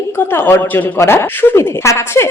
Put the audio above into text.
অভিজ্ঞতা অর্জন করার সুবিধে থাকছে।